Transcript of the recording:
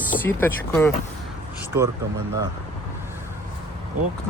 Сіточкою, шторками на окна.